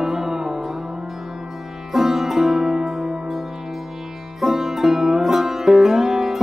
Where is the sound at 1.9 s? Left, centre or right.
Centre.